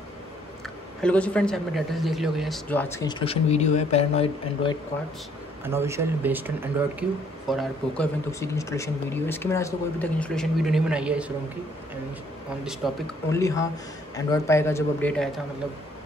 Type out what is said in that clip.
Hello guys friends, आपने titles देख लियोगे। Yes, जो आज का इंस्टॉलेशन वीडियो है Paranoid Android Quartz unofficial based on Android Q for our Poco F1, तो उसी की इंस्टॉलेशन वीडियो है। इसकी मैंने आज तक कोई भी तक इंस्टॉलेशन वीडियो नहीं बनाई है इस रोम की, and on this topic only. हाँ, एंड्रॉयड पाई का जब अपडेट आया था, मतलब।